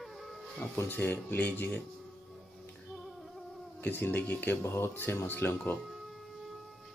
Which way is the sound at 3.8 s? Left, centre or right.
Left.